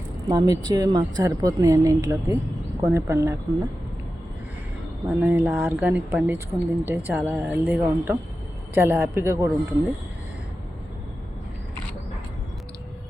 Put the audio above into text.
మా మిర్చి మాకు సరిపోతున్నాయండి ఇంట్లోకి, కొనే పని లేకుండా. మనం ఇలా ఆర్గానిక్ పండించుకొని తింటే చాలా హెల్తీగా ఉంటాం, చాలా హ్యాపీగా కూడా ఉంటుంది.